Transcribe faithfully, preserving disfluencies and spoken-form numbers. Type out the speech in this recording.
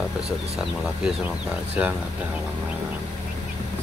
Besok disambung lagi, semoga aja nggak ada halangan.